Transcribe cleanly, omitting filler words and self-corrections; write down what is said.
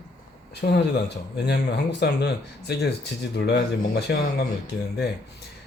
시원하지도 않죠. 왜냐하면 한국 사람들은 세게 지지 눌러야지 뭔가 시원한 감을 느끼는데.